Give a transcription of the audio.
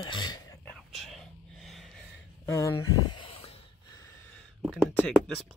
Ouch. I'm gonna take this.